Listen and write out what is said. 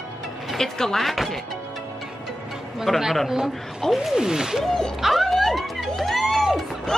It's galactic. Hold on, hold on. Cool? Oh! Oh! Oh!